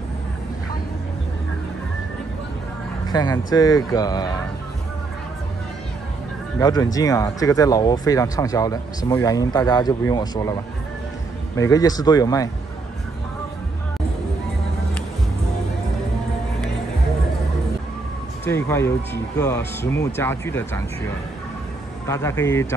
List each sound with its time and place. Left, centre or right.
3.1 s speech: centre
6.6 s speech: centre
18.4 s speech: centre
22.0 s speech: centre